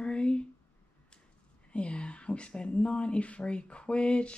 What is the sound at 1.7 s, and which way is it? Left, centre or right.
Speech, left.